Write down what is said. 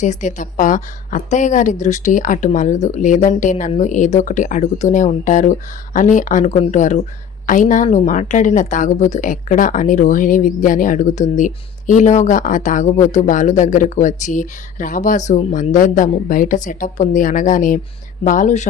చేస్తే తప్ప అత్తయ్య గారి దృష్టి అటు మళ్ళదు, లేదంటే నన్ను ఏదో ఒకటి అడుగుతూనే ఉంటారు అని అనుకుంటారు. అయినా నువ్వు మాట్లాడిన తాగుబోతు ఎక్కడా అని రోహిణి విద్యని అడుగుతుంది. ఈలోగా ఆ తాగుబోతు బాలు దగ్గరకు వచ్చి, రాబాసు మందేద్దాము, బయట సెటప్ ఉంది అనగానే బాలు.